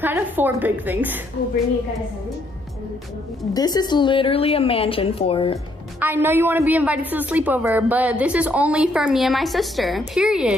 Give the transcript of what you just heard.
Kind of four big things. We'll bring you guys in. This is literally a mansion for. I know you want to be invited to the sleepover, but this is only for me and my sister. Period.